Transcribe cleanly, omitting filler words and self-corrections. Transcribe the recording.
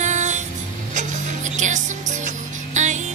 I guess I'm too naive.